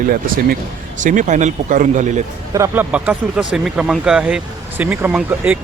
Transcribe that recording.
आहे. आता semi final पुकारून झालेले आहेत. तर आपला बकासूरचा सेमी क्रमांक आहे, सेमी क्रमांक 1.